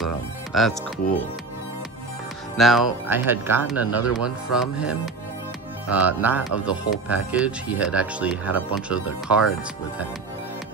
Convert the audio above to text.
That's cool. Now, I had gotten another one from him. Not of the whole package. He had actually had a bunch of the cards with him.